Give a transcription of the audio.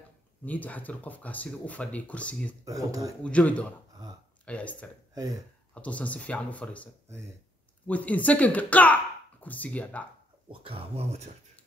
Niyadda waxaa tiri qofkaas siduu u fadhiya kursigiisa Way xun tahay. Uu jabi doonaa ayaa istiri hadduusan si fiican u fadhiisan. Within secondka qaac, kursigiyaa dhacay. Wakaa waa watarta.